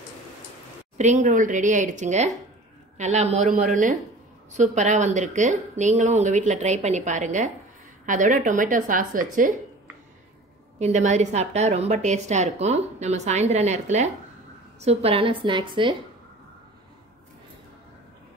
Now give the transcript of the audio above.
Spring roll ready ஆயிடுச்சுங்க. நல்லா மொறு மொறுன்னு சூப்பராக வந்திருக்கு. நீங்களும் உங்கள் வீட்டில் ட்ரை பண்ணி பாருங்கள். அதோட டொமேட்டோ சாஸ் வச்சு இந்த மாதிரி சாப்பிட்டா ரொம்ப டேஸ்ட்டாக இருக்கும். நம்ம சாயந்தர நேரத்தில் சூப்பரான ஸ்நாக்ஸு.